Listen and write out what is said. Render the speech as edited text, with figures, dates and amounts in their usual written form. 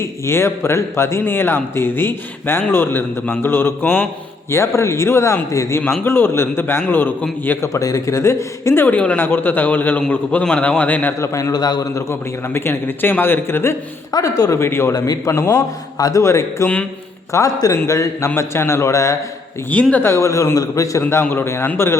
April 17ஆம் தேதி பெங்களூர்லேருந்து மங்களூருக்கும், April 20ஆம் தேதி மங்களூர்லேருந்து பெங்களூருக்கும் இயக்கப்பட இருக்கிறது. இந்த வீடியோவில் நான் கொடுத்த தகவல்கள் உங்களுக்கு போதுமானதாகவும் அதே நேரத்தில் பயனுள்ளதாக இருந்திருக்கும் அப்படிங்கிற நம்பிக்கை எனக்கு நிச்சயமாக இருக்கிறது. அடுத்த ஒரு வீடியோவில் மீட் பண்ணுவோம். அது வரைக்கும் காத்திருங்கள். நம்ம சேனலோட இந்த தகவல்கள் உங்களுக்கு பிடிச்சிருந்தால் உங்களுடைய நண்பர்கள்.